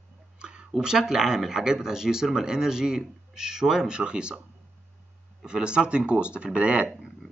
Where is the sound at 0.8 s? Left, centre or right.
Centre.